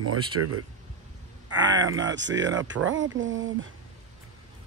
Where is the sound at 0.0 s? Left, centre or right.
Right.